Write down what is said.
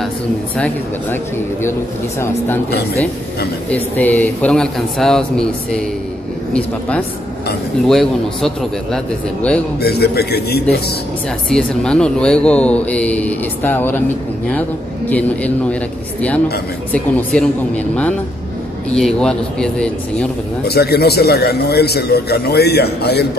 Sus mensajes, ¿verdad? Que Dios lo utiliza bastante a usted. Amén. Fueron alcanzados mis papás. Amén. Luego nosotros, ¿verdad? Desde luego. Desde pequeñitos. Así es, hermano. Luego está ahora mi cuñado, quien él no era cristiano. Amén. Se conocieron con mi hermana y llegó a los pies del Señor, ¿verdad? O sea que no se la ganó él, se lo ganó ella, a él.